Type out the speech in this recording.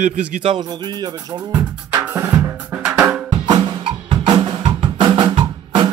Des prises guitare aujourd'hui avec Jean-Loup.